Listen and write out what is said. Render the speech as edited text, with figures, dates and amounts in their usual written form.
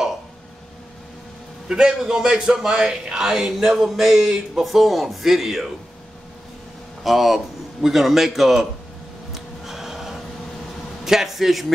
Today we're gonna make something I ain't never made before on video. We're gonna make a catfish.